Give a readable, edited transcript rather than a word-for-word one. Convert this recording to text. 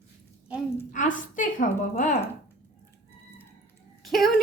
আস্তে খাও বাবা। কেউ।